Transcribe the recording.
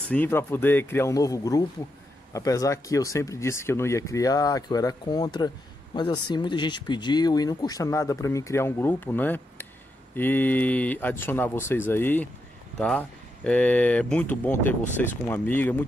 Sim, para poder criar um novo grupo. Apesar que eu sempre disse que eu não ia criar, que eu era contra, mas assim, muita gente pediu e não custa nada para mim criar um grupo, né? E adicionar vocês aí, tá? É muito bom ter vocês como amiga, muito.